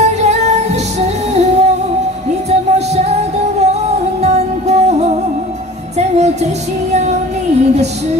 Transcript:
人是我，你怎么舍得我难过？在我最需要你的时。